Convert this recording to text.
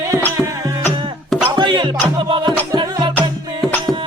சபையில் பங்கு போக பெண்ணு.